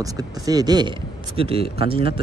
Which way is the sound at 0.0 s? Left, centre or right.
Centre.